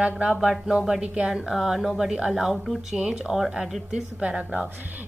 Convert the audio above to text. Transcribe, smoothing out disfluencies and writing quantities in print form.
But nobody allowed to change or edit this paragraph.